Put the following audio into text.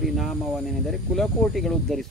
ನಾಮವ ನೆನೆದರೆ ಕುಲಕೋಟಿಗಳು ಉದ್ಧರಿಸು.